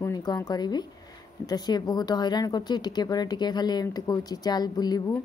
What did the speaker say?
ପୁଣି କ'ଣ କରିବି? ତ ସିଏ ବହୁତ ହଇରାଣ କରୁଛି, ଟିକେ ପରେ ଟିକେ ଖାଲି ଏମିତି କହୁଛି ଚାଲ ବୁଲିବୁ।